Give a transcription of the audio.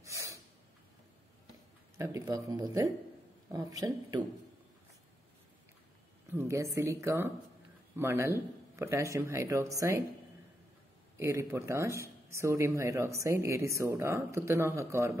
அப்படி பார்க்கும்போது ஆப்ஷன் 2. இங்கே சிலிக்கா, மணல், பொட்டாசியம் ஹைட்ராக்சைடு எரி potash, sodium hydroxide எரி சோடா, துத்தநாக கார்பைடு.